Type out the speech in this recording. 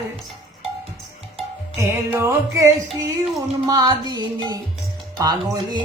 এলো কেশি উন্মাদিনী পাগলি।